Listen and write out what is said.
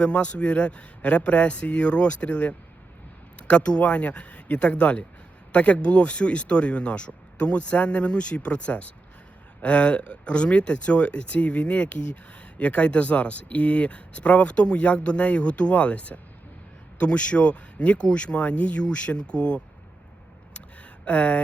Масові репресії, розстріли, катування і так далі. Так як було всю історію нашу. Тому це неминучий процес. Розумієте, цієї війни, яка йде зараз. І справа в тому, як до неї готувалися. Тому що ні Кучма, ні Ющенко,